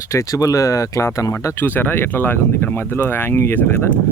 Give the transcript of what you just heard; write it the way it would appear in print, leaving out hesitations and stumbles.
Stretchable cloth అనమాట. చూసారా ఎట్లా లాగా ఉంది, ఇక్కడ మధ్యలో హ్యాంగింగ్ చేశారు కదా.